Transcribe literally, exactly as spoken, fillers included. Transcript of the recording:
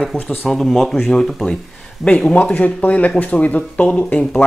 Construção do Moto G oito Play. Bem, o Moto G oito Play ele é construído todo em plástico.